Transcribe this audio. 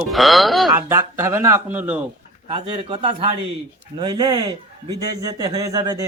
আর ডাকতে হবে না কোনো লোক। কাজের কথা ঝাড়ি, নইলে বিদেশ যেতে হয়ে যাবে।